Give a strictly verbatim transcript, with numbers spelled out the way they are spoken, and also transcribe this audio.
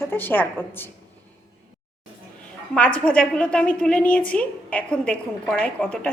সাথে শেয়ার করছি। মাছ ভাজাগুলো তো আমি তুলে নিয়েছি। এখন দেখুন কড়াই কতটা।